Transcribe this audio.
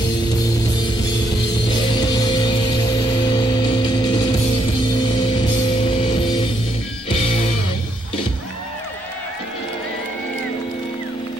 (no speech)